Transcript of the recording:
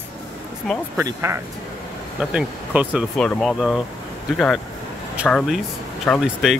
This mall's pretty packed. Nothing close to the Florida Mall though. You got Charlie's Steak.